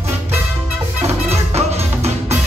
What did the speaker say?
(no speech)